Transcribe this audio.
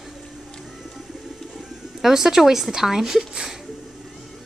That was such a waste of time.